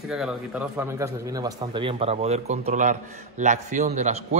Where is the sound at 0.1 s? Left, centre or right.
Centre.